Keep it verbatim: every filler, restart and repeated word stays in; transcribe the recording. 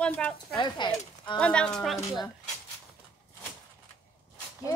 One bounce front Okay. flip. One bounce front flip. Um,